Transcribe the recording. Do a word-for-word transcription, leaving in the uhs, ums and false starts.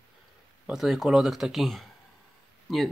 Ma tutaj kolorek taki nie,